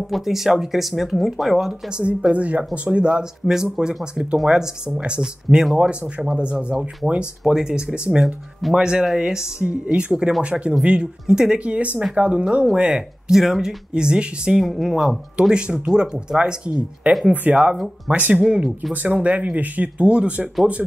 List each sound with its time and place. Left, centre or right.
0.1 s speech: centre
2.0 s speech: right
5.2 s speech: centre
5.8 s speech: right
14.6 s speech: centre
15.4 s speech: centre
17.3 s speech: right
18.4 s speech: centre
19.0 s speech: right